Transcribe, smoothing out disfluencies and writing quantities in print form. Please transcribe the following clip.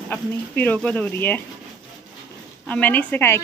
अपनी पीरों को धो रही है। और मैंने इससे कहा।